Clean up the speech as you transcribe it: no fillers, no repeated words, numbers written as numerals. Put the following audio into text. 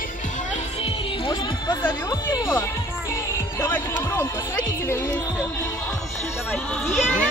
Может быть, позовем его? Давайте погромко, с родителями вместе. Давай.